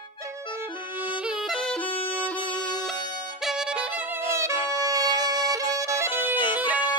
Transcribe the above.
(no speech)